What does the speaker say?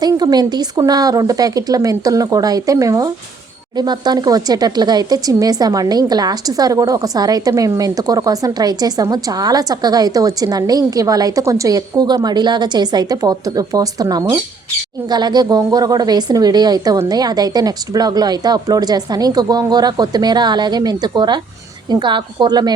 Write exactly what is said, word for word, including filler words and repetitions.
ఇంకా మేము తీసుకున్న రెండు ప్యాకెట్ల మెంతులను కూడా అయితే మేము మడి మొత్తానికి వచ్చేటట్లుగా అయితే చిమ్మేసామండి. ఇంకా లాస్ట్ సారి కూడా ఒకసారి అయితే మేము మెంతికూర కోసం ట్రై చేసాము, చాలా చక్కగా అయితే వచ్చిందండి. ఇంక ఇవాళ అయితే కొంచెం ఎక్కువగా మడిలాగా చేసి అయితే పోతు పోస్తున్నాము. ఇంకా అలాగే గోంగూర కూడా వేసిన వీడియో అయితే ఉంది, అదైతే నెక్స్ట్ బ్లాగ్లో అయితే అప్లోడ్ చేస్తాను. ఇంకా గోంగూర, కొత్తిమీర, అలాగే మెంతికూర, ఇంకా ఆకుకూరలు మేము.